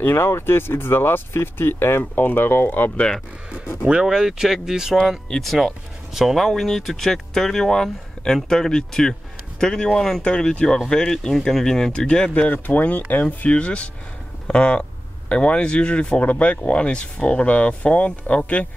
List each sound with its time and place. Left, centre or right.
0.0 s speech: left
3.8 s speech: centre
5.3 s speech: centre
12.5 s speech: left